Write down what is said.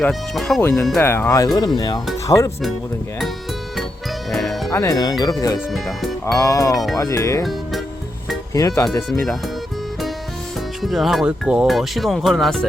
제가 지금 하고 있는데, 아, 이거 어렵네요. 다 어렵습니다, 모든 게. 예, 안에는 이렇게 되어 있습니다. 아, 아직 비닐도 안 뗐습니다. 충전을 하고 있고 시동을 걸어 놨어요.